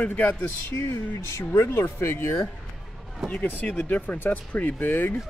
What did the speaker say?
We've got this huge Riddler figure. You can see the difference. That's pretty big.